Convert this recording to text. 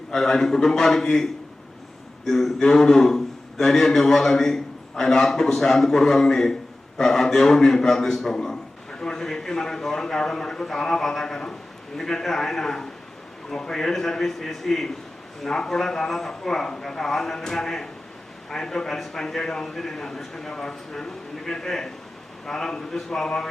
ఆయన కుటుంబానికి దేవుడు ధైర్యాన్ని ఇవ్వాలని, ఆయన ఆత్మకు శాంతి కోరాలని ఆ దేవుడిని నేను ప్రార్థిస్తూ ఉన్నాను. అటువంటి వ్యక్తి మనకు దూరం కావడం మనకు చాలా బాధాకరం. ఎందుకంటే ఆయన 30 ఏళ్ళు సర్వీస్ చేసి నాకు కూడా చాలా తక్కువ, గత 6 నెలలుగానే ఆయనతో కలిసి పనిచేయడం అనేది నేను అదృష్టంగా భావిస్తున్నాను. ఎందుకంటే చాలా మృదు స్వభావి.